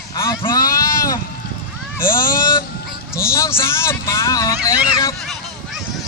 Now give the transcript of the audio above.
เอาพร้อม หนึ่ง สองสามมาออกแล้วนะครับ